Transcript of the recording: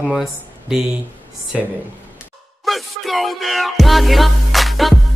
Vlogmas Day 7. Let's go now!